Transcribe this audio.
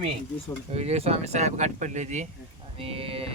विजय स्वामी साहेब गाठ पडली होती आणि.